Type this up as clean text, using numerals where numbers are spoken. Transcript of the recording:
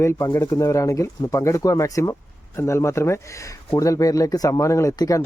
പങ്കെടുക്കുന്നവരാണെങ്കിൽ ഒന്ന് പങ്കെടുക്കുക മാക്സിമം. എന്നാൽ മാത്രമേ കൂടുതൽ പേരിലേക്ക് സമ്മാനങ്ങൾ എത്തിക്കാൻ.